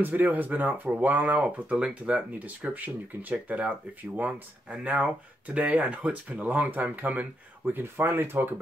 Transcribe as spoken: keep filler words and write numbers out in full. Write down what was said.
This video has been out for a while now. I'll put the link to that in the description. You can check that out if you want. And now, today, I know it's been a long time coming, we can finally talk about